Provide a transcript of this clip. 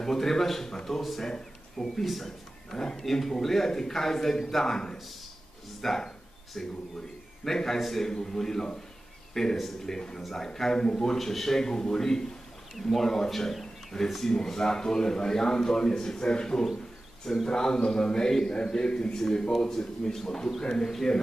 Bo treba še pa to vse popisati, ne, in pogledati, kaj zdaj danes, zdaj se govori. Ne kaj se je govorilo 50 let nazaj, kaj mogoče še govori moj oče, recimo za tole varianto, on je sicer tu centralno na meji, ne, Beltinci, Lipovci, mi smo tukaj nekje, ne.